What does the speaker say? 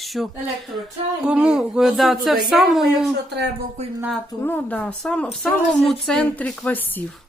Що Електрочайник, кому, да, це в самому, якщо треба, в кімнату. Ну, да, в самому центрі Квасів.